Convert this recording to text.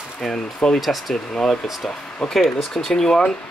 and fully tested and all that good stuff. Okay, let's continue on.